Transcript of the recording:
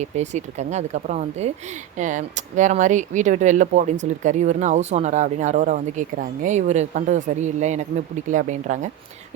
பேசிகிட்டு இருக்காங்க. அதுக்கப்புறம் வந்து வேறு மாதிரி வீட்டை விட்டு வெளில போ அப்படின்னு சொல்லியிருக்காரு. இவர்னா ஹவுஸ் ஓனரா அப்படின்னு அரோரா வந்து கேட்குறாங்க. இவர் பண்ணுறது சரியில்லை, எனக்குமே பிடிக்கல அப்படின்றாங்க.